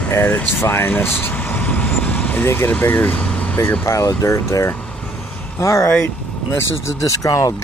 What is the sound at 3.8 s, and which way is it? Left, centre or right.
Speech, left.